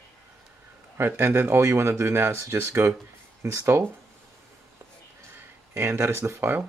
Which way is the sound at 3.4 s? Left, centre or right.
Right.